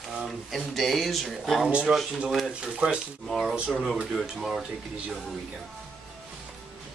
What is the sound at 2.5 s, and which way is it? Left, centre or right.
Speech, centre.